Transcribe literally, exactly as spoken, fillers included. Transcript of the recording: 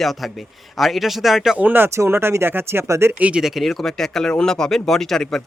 দেওয়া থাকবে। আর এটার সাথে আরেকটা ওড়না আছে, ওড়নাটা আমি দেখাচ্ছি আপনাদের। এই যে দেখেন, এরকম একটা এক কালার ওড়না পাবেন। বডিটা আরেকবার।